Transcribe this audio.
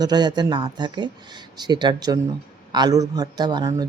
যাতে না থাকে সেটার জন্য আলুর ভর্তা বানানোর।